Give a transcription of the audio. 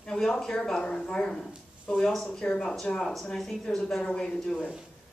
Now, we all care about our environment, but we also care about jobs, and I think there's a better way to do it.